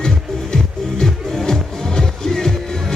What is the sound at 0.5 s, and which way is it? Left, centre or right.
Music, centre.